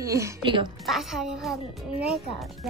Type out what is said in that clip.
Here you go. That's how you put Lego.